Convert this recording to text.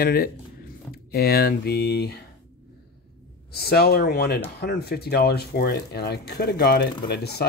Candidate, and the seller wanted $150 for it, and I could have got it, but I decided.